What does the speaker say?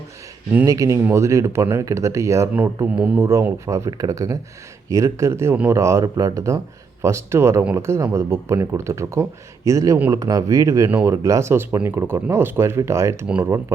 இன்றைக்கி நீங்கள் முதலீடு பண்ணவே கிட்டத்தட்ட 200 to 300 ரூவா உங்களுக்கு ப்ராஃபிட் கிடக்குங்க. இருக்கிறதே இன்னொரு 6 பிளாட்டு தான். ஃபஸ்ட்டு வரவங்களுக்கு நம்ம அதை புக் பண்ணி கொடுத்துட்ருக்கோம். இதுலேயே உங்களுக்கு நான் வீடு வேணும், ஒரு கிளாஸ் ஹவுஸ் பண்ணி கொடுக்குறோன்னா ஒரு ஸ்கொயர் ஃபீட் 1300 ரூவான்னு.